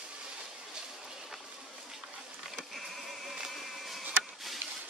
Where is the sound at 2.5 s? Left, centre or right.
Centre.